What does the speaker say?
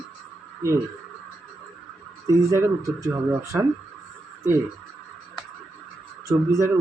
এ। 23 দাগের উত্তরটি হবে অপশান এ। 24 দাগের।